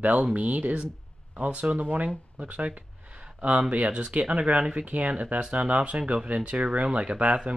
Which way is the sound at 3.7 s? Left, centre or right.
Right.